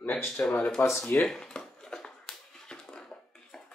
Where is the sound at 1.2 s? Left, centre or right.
Centre.